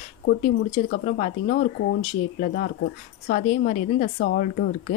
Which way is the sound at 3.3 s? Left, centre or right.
Left.